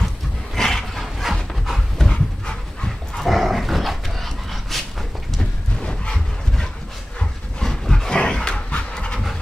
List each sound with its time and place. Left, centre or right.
0.6 s dog: centre
3.3 s dog: centre
5.8 s a sound: centre
7.6 s dog: centre